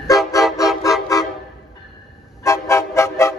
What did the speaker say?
(no speech)